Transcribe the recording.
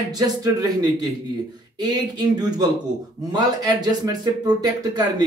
Adjusted रहने के लिए, एक इंडिविजुअल को मल एडजस्टमेंट से प्रोटेक्ट करने।